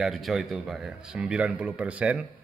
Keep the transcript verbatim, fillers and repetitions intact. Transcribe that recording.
Harjo itu, Pak, ya, sembilan puluh persen.